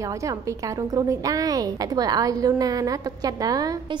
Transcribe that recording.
ចអំពីការរងគ្រោះនេះដែរ តែធ្វើឲ្យលូណាណាទុកចិត្តណា។